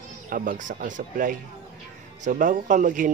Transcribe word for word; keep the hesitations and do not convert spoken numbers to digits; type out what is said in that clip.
Ah, bagsak ang supply. So bago ka maghin